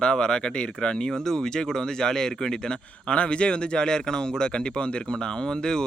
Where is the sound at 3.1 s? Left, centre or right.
Left.